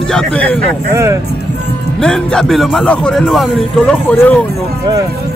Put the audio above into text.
Jabilo. Ne en jabilo malokore lwang'ni to lokore ono.